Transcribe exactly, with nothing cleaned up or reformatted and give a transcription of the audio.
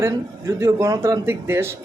যদিও গণতান্ত্রিক দেশ।